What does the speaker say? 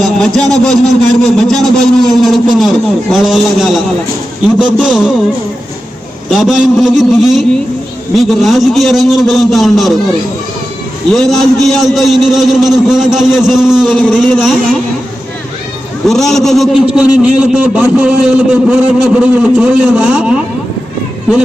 మధ్యాహ్న భోజనం కార్మికులు మధ్యాహ్న భోజనం వాళ్ళు అడుగుతున్నారు, వాళ్ళ వల్ల కాల. ఈ పొద్దు దబాయింపులకి దిగి మీకు రాజకీయ రంగును పొందుతా ఉన్నారు. ఏ రాజకీయాలతో ఇన్ని రోజులు మనం పోరాటాలు చేసామో వీళ్ళకి తెలియదా? గుర్రాలతో దొక్కించుకొని నీళ్లతో బాష్పవాయువులతో పోరాడినప్పుడు వీళ్ళు చూడలేదా? వీళ్ళ